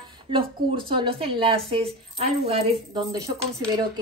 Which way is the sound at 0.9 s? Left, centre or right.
Centre.